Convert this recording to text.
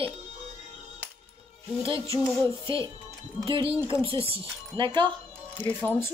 Je voudrais que tu me refais deux lignes comme ceci. D'accord? Tu les fais en dessous.